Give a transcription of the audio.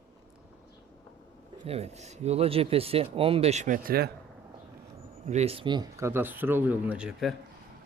Evet, yola cephesi 15 metre. Resmi kadastrol yoluna cephe.